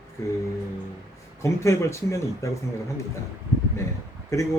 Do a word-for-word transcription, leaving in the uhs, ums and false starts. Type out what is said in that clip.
그 검토해볼 측면이 있다고 생각을 합니다. 네. 그리고.